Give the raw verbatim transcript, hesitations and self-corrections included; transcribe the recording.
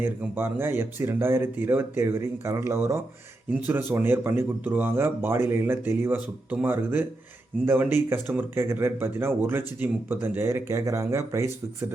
இருக்கும் பாருங்கள். எஃப்சி ரெண்டாயிரத்தி இருபத்தி ஏழு வரைக்கும் கரண்டில் வரும். Insurance one year பண்ணி கொடுத்துருவாங்க. பாடி லைன்லாம் தெளிவாக சுத்தமாக இருக்குது. இந்த வண்டி கஸ்டமர் கேட்குற ரேட் பார்த்தீங்கன்னா ஒரு லட்சத்தி முப்பத்தஞ்சாயிரம் கேட்குறாங்க. Price fixed.